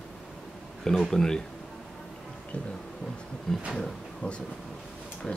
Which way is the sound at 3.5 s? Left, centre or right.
Centre.